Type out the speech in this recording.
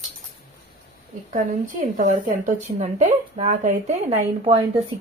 ఇక్కడ నుంచి ఇంతవరకు ఎంత వచ్చిందంటే నాకైతే 9.6.